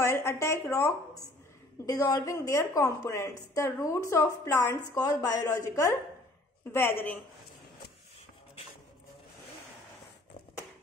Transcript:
Attack rocks, dissolving their components. The roots of plants cause biological weathering.